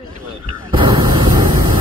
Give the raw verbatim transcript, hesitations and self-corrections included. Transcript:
(no speech)